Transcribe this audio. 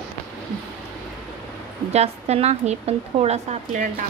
जास्त नाही पण थोडासा आपल्याला.